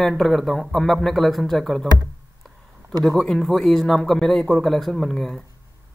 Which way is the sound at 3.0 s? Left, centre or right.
Centre.